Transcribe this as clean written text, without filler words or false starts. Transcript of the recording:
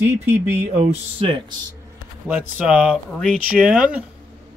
DPB06. Let's reach in.